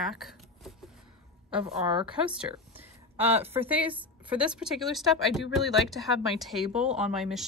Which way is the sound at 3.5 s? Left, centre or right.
Centre.